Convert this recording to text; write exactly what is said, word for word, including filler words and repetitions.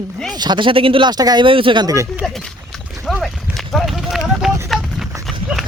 সাথে সাথে কিন্তু লাশটা গায়েব হয়ে গেছে এখান থেকে।